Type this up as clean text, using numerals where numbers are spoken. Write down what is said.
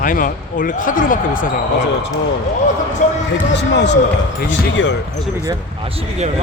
아니면 원래 카드로밖에 못 사잖아. 맞아요. 저 120만 원씩 나가요. 120? 12개월. 12개월? 아, 12개월.